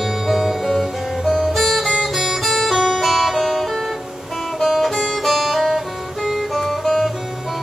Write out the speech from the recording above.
(no speech)